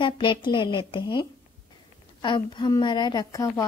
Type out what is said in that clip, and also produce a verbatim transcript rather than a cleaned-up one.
Plate ले लेते हैं। अब हमारा रखा हुआ।